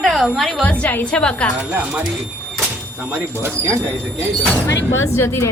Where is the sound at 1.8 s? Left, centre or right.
Right.